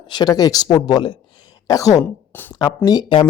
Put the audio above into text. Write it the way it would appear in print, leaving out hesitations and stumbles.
সেটাকে এক্সপোর্ট বলে। এখন আপনি।